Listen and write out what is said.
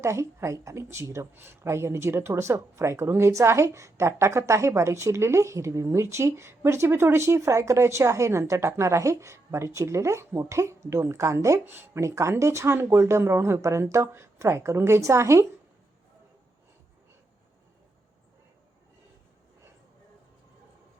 आहे राई आणि जिरं. राई आणि जिरं थोडंसं फ्राय करून घ्यायचं आहे. त्यात टाकत आहे बारीक चिरलेली हिरवी मिरची. मिरची बी थोडीशी फ्राय करायची आहे. नंतर टाकणार आहे बारीक चिरलेले मोठे 2 कांदे आणि कांदे छान गोल्डन ब्राऊन होईपर्यंत फ्राय करून घ्यायचं आहे.